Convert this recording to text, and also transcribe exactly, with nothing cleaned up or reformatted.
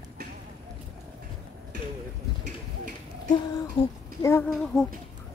야호, 야호.